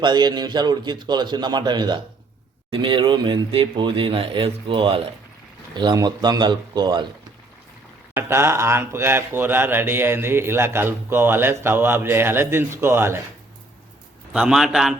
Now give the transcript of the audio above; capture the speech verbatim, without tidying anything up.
పదిహేను నిమిషాలు ఉడికించుకోవాలి చిన్న మంట మీద. మీరు మెంతి పుదీనా వేసుకోవాలి. ఇలా మొత్తం కలుపుకోవాలి. టమాటా ఆనపకాయ కూర రెడీ అయింది. ఇలా కలుపుకోవాలి. స్టవ్ ఆఫ్ చేయాలి, దించుకోవాలి. టమాటా.